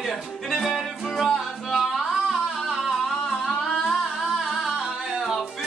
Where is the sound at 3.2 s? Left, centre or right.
Centre.